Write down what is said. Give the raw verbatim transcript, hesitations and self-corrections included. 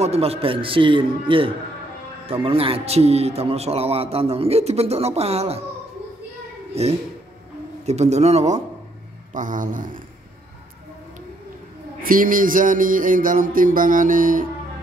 Tumbas bensin, nggih. Damel ngaji, damel sholawatan, damel nggih dibentukno pahala. Nggih. Dibentukno napa? Pahala. Fi mizani ing dalam timbangane.